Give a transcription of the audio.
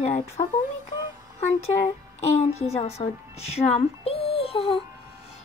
A troublemaker, hunter, and he's also jumpy.